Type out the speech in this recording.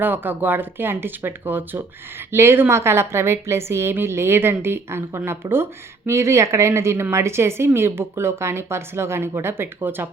ఒక గోడకి అంటించి పెట్టుకోవచ్చు. లేదు మాకు అలా ప్రైవేట్ ప్లేస్ ఏమీ లేదండి అనుకున్నప్పుడు మీరు ఎక్కడైనా దీన్ని మడిచేసి మీ బుక్లో కానీ పర్సులో కానీ కూడా పెట్టుకోవచ్చు.